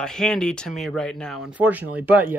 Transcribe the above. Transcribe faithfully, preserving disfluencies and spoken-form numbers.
handy to me right now, unfortunately. But yeah.